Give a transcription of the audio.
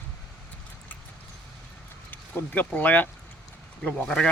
కొద్దిగా పుల్లగా, కొద్దిగా ఒగరుగా.